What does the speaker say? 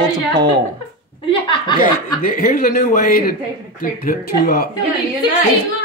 To pole. Yeah. Okay, here's a new way to Yeah, 16 little.